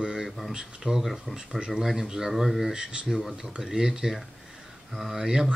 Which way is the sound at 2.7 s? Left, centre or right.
Centre.